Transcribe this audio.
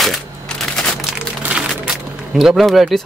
मतलब अपना वैरायटी।